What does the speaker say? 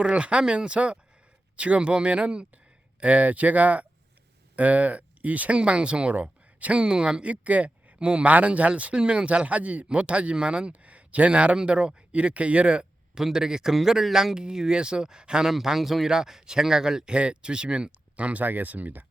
하면서 지금 보면은 제가 이 생방송으로 생동감 있게 뭐 말은 잘 설명은 잘 하지 못하지만은 제 나름대로 이렇게 여러 분들에게 근거를 남기기 위해서 하는 방송이라 생각을 해 주시면 감사하겠습니다.